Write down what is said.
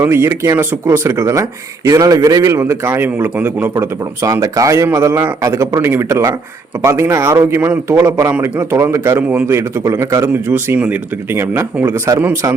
வந்து இயற்கையான சுக்ரோஸ் இருக்கிறதால இதனால் விரைவில் வந்து காயம் உங்களுக்கு வந்து குணப்படுத்தப்படும். ஸோ அந்த காயம் அதெல்லாம் அதுக்கப்புறம் நீங்கள் விட்டுடலாம். இப்போ பார்த்தீங்கன்னா ஆரோக்கியமான தோலை பராமரிக்கணும், தொடர்ந்து கரும்பு வந்து எடுத்துக்கொள்ளுங்க. கரும்பு ஜூஸையும் வந்து எடுத்துக்கிட்டீங்க அப்படின்னா உங்களுக்கு சருமம் சார்ந்த